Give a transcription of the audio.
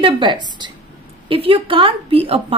The best. If you can't be a